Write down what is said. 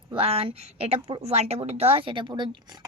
One, এটা পুরো ওয়ানটা পুরো 10, এটা পুরো।